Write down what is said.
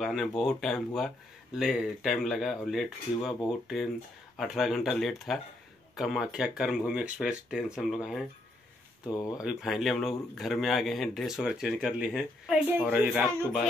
आने बहुत टाइम हुआ, टाइम लगा और लेट भी हुआ बहुत। ट्रेन 18 घंटा लेट था। कामाख्या कर्मभूमि एक्सप्रेस ट्रेन से हम लोग आए। तो अभी फाइनली हम लोग घर में आ गए हैं, ड्रेस वगैरह चेंज कर लिए हैं और अभी रात को 12।